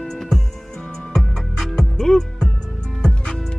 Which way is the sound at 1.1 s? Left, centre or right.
Centre.